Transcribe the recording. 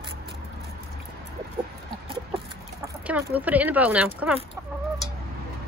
Come on, we'll put it in the bowl now. Come on.